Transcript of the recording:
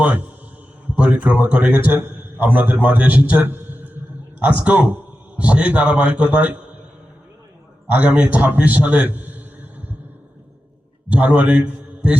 পরিক্রমা করে গেছেন, আপনাদের মাঝে এসেছেন। আজকেও সেই ধারাবাহিকতায় আগামী 26 সালের জানুয়ারির 23।